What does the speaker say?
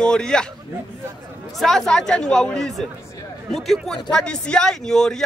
Oria. Sasa acha niwaulize, kwa DCI ni Oria.